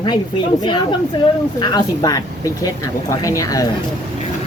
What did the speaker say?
ให้ฟรี ต้องซื้อ ผมไม่เอา ต้องซื้อต้องซื้อ เอา10 บาทเป็นเคสอ่ะผมขอแค่เนี้ยเออ